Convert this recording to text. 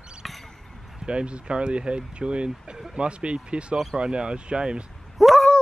James is currently ahead. Julian must be pissed off right now. It's James. Woo!